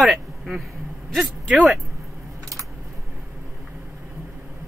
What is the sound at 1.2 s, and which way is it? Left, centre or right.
Speech, centre.